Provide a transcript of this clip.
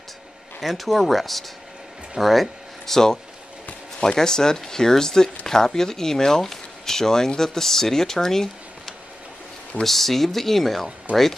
And to arrest. All right? So, like I said, here's the copy of the email showing that the city attorney received the email, right?